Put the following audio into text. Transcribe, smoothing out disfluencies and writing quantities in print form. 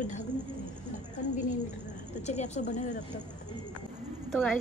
ढक्कन भी नहीं मिल रहा है। तो चलिए आप सब बने रहे तब तक। तो गाइस।